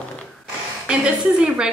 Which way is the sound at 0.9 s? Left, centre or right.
Centre.